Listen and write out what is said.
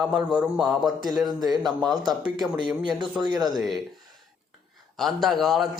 வரும் ஆபத்திலிருந்து நம்மால் தப்பிக்க முடியும் என்று சொல்கிறது. அந்த காலத்தில்.